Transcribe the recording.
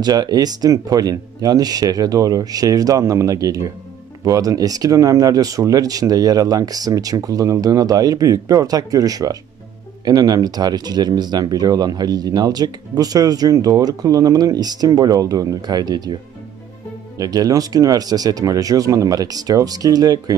Eistin Polin yani şehre doğru, şehirde anlamına geliyor. Bu adın eski dönemlerde surlar içinde yer alan kısım için kullanıldığına dair büyük bir ortak görüş var. En önemli tarihçilerimizden biri olan Halil İnalcık, bu sözcüğün doğru kullanımının İstimbol olduğunu kaydediyor. Jagiellonski Üniversitesi etimoloji uzmanı Marek Stechowski ile